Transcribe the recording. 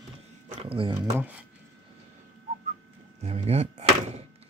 Got the end off. There we go.